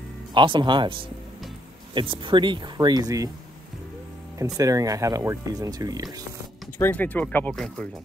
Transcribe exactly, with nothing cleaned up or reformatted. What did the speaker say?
Awesome hives. It's pretty crazy considering I haven't worked these in two years. Which brings me to a couple conclusions.